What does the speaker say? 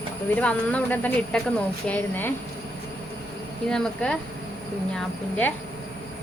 അപ്പോൾ ഇവർ വന്ന ഉടനെ തന്നെ ഇട്ടൊക്കെ നോക്കിയായിരുന്നേ. ഇനി നമുക്ക് കുഞ്ഞാപ്പിന്റെ.